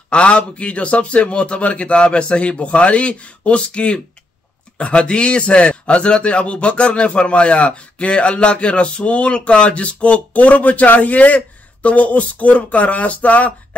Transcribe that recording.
आपकी जो सबसे मोतबर किताब है सही बुखारी, उसकी हदीस है, हजरत अबू बकर ने फरमाया कि अल्लाह के रसूल का जिसको कुर्ब चाहिए तो वो उस कुर्ब का रास्ता।